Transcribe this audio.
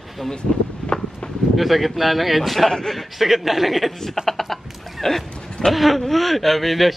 Ito mismo. Yung sa gitna ng EDSA. Sa gitna ng EDSA. Sabi niya,